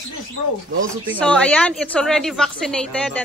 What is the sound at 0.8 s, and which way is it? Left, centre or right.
Speech, centre.